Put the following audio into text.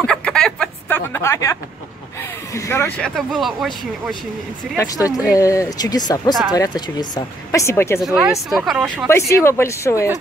Какая подставная. Короче, это было очень-очень интересно. Так что чудеса, просто творятся чудеса. Спасибо тебе за твою историю. Всего хорошего. Спасибо большое.